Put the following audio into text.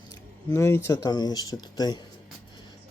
No i co tam jeszcze tutaj?